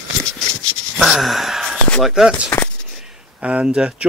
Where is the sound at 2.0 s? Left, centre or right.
Centre.